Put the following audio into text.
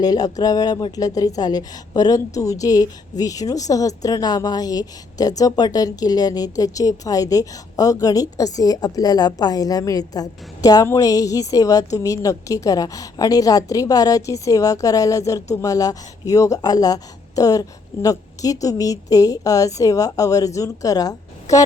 11 वेळा म्हटलं तरी चालेल. परंतु जे विष्णू सहस्त्रनाम आहे त्याचं पठण केल्याने त्याचे फायदे अगणित असे आपल्याला पाहायला मिळतात. त्यामुळे ही सेवा तुम्ही नक्की करा. आणि रात्री 12ची सेवा करायला जर तुम्हाला योग आला तर नक्की तुम्ही ते सेवा आवर्जून करा.